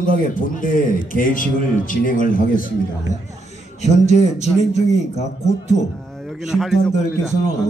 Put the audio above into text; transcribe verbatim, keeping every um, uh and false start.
각의 본대 개회식을 진행을 하겠습니다. 현재 진행 중인 각 코트 아, 여기는 심판들께서는.